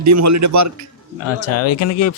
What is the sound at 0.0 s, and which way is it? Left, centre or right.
Speech, right.